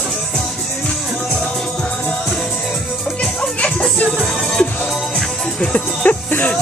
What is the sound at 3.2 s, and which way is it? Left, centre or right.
Music, left.